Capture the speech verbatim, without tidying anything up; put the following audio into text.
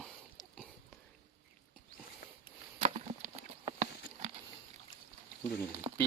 รุ่นปี